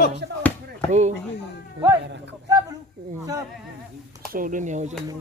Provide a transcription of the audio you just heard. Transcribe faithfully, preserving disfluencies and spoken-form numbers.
Oh. So dania.